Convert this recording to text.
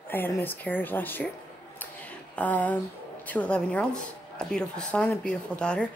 I had a miscarriage last year. Two 11-year-olds, a beautiful son, a beautiful daughter.